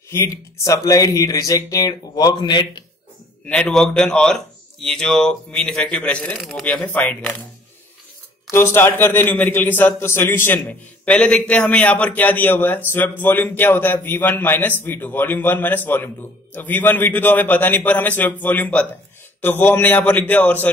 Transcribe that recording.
Heat supplied, heat rejected, work net, net work done और ये जो mean effective pressure है वो भी हमें फाइंड करना है। तो स्टार्ट करते हैं न्यूमेरिकल के साथ। तो सोल्यूशन में पहले देखते हैं हमें यहाँ पर क्या दिया हुआ है। स्वेप्ट वॉल्यूम क्या होता है, V1 minus V2, volume 1 minus volume 2। तो V1 V2 तो हमें पता नहीं, पर हमें स्वेप्ट वॉल्यूम पता है, तो वो हमने यहाँ पर लिख दिया। और सॉरी।